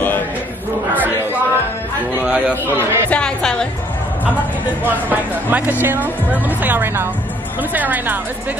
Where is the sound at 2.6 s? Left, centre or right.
Right.